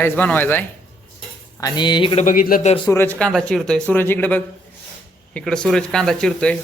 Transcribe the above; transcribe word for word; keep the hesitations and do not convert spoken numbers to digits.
Rice बनवायचा आहे. आणि इकडे बघितलं तर सूरज कांदा चिरतोय. सूरज, इकडे बघ, इकडे सूरज कांदा चिरतोय.